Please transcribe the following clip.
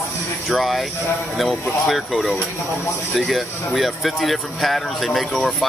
dry, and then we'll put clear coat over it. We have 50 different patterns. They make over